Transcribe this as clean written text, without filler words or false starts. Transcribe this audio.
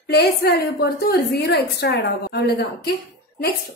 Place value பொறுத்து ஒரு 0 extra add ஆகும், அவ்வளவுதான். Okay, next.